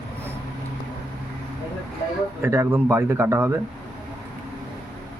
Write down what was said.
এটা একদম বাড়িতে কাটা হবে।